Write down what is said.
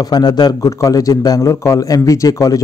Of another good college in Bangalore called MVJ College.